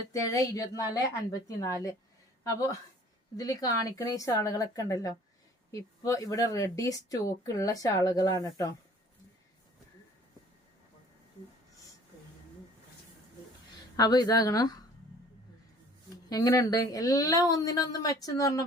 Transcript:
27 24 54. അപ്പോൾ ഇതിൽ കാണിക്കണ ഈ ഷാളുകളൊക്കെ ഉണ്ടല്ലോ, ഇപ്പോൾ ഇവിടെ റെഡി സ്റ്റോക്ക് ഉള്ള ഷാളുകളാണ് കേട്ടോ. അപ്പോൾ ഇതാകണം, എങ്ങനെയുണ്ട്? എല്ലാം ഒന്നിനൊന്ന് മെച്ചെന്ന് പറഞ്ഞ.